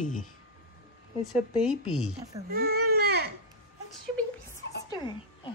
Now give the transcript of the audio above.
It's a baby. That's your baby sister.